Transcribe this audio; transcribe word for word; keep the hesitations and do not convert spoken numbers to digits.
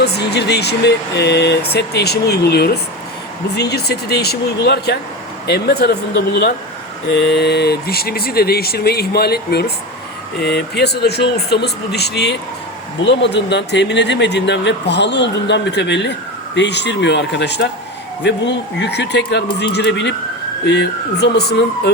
Zincir değişimi, e, set değişimi uyguluyoruz. Bu zincir seti değişimi uygularken emme tarafında bulunan e, dişlimizi de değiştirmeyi ihmal etmiyoruz. E, piyasada çoğu ustamız bu dişliyi bulamadığından, temin edemediğinden ve pahalı olduğundan mütevelli değiştirmiyor arkadaşlar. Ve bunun yükü tekrar bu zincire binip e, uzamasının